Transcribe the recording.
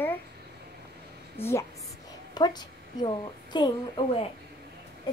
Yes. Put your thing away.